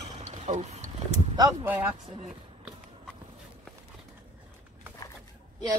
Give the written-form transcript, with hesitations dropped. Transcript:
Oh, that was by accident. Yeah,